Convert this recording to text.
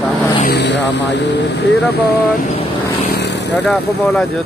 Indramayu Cirebon. Ya udah, aku mau lanjut.